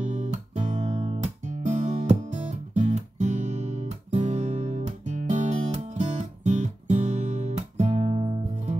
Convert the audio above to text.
(no speech)